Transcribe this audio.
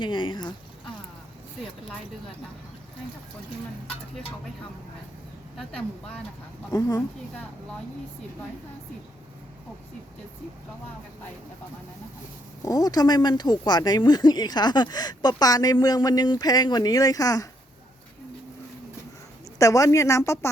ยังไงคะ เสียเป็นรายเดือนนะคะให้กับคนที่เขาไปทำไว้แล้วแต่หมู่บ้านนะคะบาง อือฮึ ที่ก็120 150 60 70ก็ว่ากันไปอะไรประมาณนั้นนะคะ โอ้ทำไมมันถูกกว่าในเมืองอีกคะประปาในเมืองมันยังแพงกว่านี้เลยค่ะ แต่ว่าเนี่ยน้ำประปา